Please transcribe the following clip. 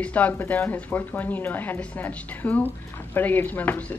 Stock, but then on his fourth one, you know, I had to snatch two, but I gave it to my little sister.